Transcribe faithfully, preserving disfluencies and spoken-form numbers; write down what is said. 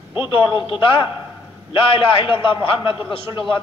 Bu doğrultuda La ilahe illallah Muhammedur Resulullah.